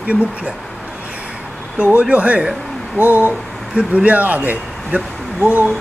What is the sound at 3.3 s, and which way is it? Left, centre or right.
Speech, right.